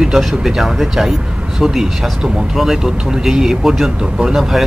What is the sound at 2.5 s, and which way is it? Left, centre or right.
Speech, centre.